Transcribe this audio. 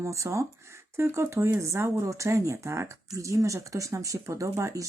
Co, tylko to jest zauroczenie, tak? Widzimy, że ktoś nam się podoba i